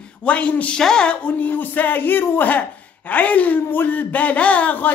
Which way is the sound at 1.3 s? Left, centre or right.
Left.